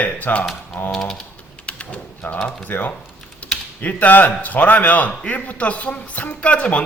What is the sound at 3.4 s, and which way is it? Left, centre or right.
Typing, left.